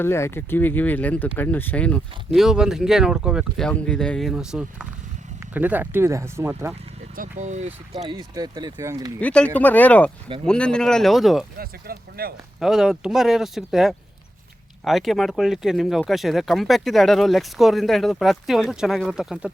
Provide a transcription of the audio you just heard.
ಅಲ್ಲಿ ಆಯ್ಕೆ ಕಿವಿ ಗಿವಿ, ಲೆಂತ್, ಕಣ್ಣು ಶೈನು. ನೀವು ಬಂದು ಹಿಂಗೆ ನೋಡ್ಕೋಬೇಕು ಹೆಂಗಿದೆ ಏನು ಹಸು. ಖಂಡಿತ ಆಕ್ಟಿವ್ ಇದೆ ಹಸು ಮಾತ್ರ. ಹೆಚ್ಚಪ್ಪ ಸಿಕ್ಕ ಈ ತಳಿ ಸಿಗಂಗಿಲ್ಲ. ಈ ತಳಿ ತುಂಬ ರೇರು ಮುಂದಿನ ದಿನಗಳಲ್ಲಿ. ಹೌದು, ತುಂಬ ರೇರು ಸಿಗುತ್ತೆ. ಆಯ್ಕೆ ಮಾಡ್ಕೊಳ್ಳಿಕ್ಕೆ ನಿಮ್ಗೆ ಅವಕಾಶ ಇದೆ. ಕಂಪ್ಯಾಕ್ಟ್ ಇದೆ ಅಡರು, ಲೆಗ್ ಸ್ಕೋರಿಂದ ಹಿಡಿದು ಪ್ರತಿಯೊಂದು ಚೆನ್ನಾಗಿರತಕ್ಕಂಥ.